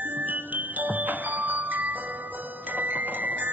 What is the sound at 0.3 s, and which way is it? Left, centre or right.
Music, right.